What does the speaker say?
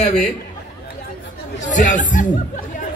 We cia siu.